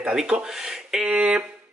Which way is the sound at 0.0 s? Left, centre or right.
Centre.